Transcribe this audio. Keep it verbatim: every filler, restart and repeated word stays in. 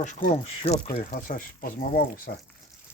Порошком, щоткою, а це ж позмивав все.